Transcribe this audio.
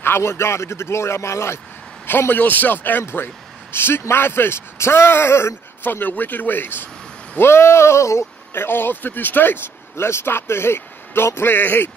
I want God to get the glory out of my life. Humble yourself and pray. Seek my face. Turn from their wicked ways. Whoa! In all 50 states, let's stop the hate. Don't play a hate.